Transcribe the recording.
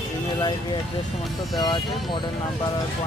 Email ID, address সমস্ত দেওয়া আছে, মডেল নাম্বার।